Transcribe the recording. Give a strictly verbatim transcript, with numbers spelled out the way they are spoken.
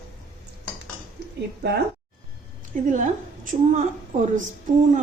இப்போ இதில் சும்மா ஒரு ஸ்பூன்.